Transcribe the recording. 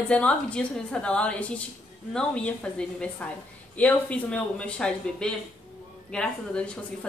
19 dias pro aniversário da Laura e a gente não ia fazer aniversário. Eu fiz o meu chá de bebê, graças a Deus a gente conseguiu fazer.